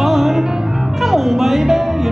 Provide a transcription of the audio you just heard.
Fun. Come on, baby.